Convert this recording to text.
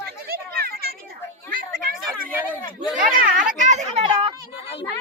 Madam, அளக்காதீங்க madam.